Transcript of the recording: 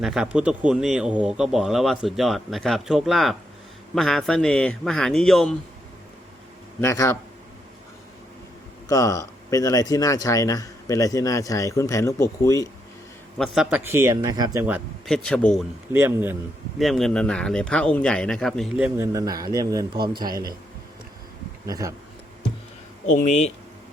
นะครับ พุทธคุณนี่โอ้โหก็บอกแล้วว่าสุดยอดนะครับ โชคลาภมหาเสน่ห์มหานิยม นะครับ ก็เป็นอะไรที่น่าใช้นะ เป็นอะไรที่น่าใช้คุณแผนหลวงปู่คุย วัดซับตะเคียนนะครับ จังหวัดเพชรบูรณ์เลี่ยมเงินเลี่ยมเงินหนาๆเลยพระองค์ใหญ่นะครับนี่เลี่ยมเงินหนาๆเลี่ยมเงินพร้อมใช้เลย นะครับ องค์นี้